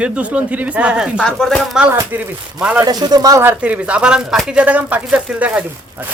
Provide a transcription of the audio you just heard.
Ferdous loan three piece মাত্র 300। তারপর দেখাম মালহার থ্রি পিস। এটা শুধু মালহার থ্রি পিস। আবার আমি পাকিজা দেখাম, পাকিজা সিল দেখাই দিব।